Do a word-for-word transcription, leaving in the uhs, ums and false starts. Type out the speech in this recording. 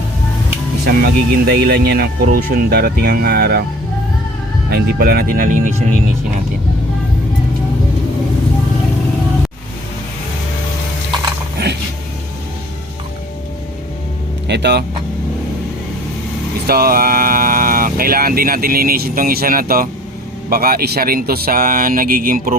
Isang magiging dahilan niya ng corrosion darating ang araw. Ay, hindi pala natin nalinis yung linisin natin. Ito. Ito, ah, kailangan din natin linisin tong isa na to. Baka isa rin to sa nagiging problema.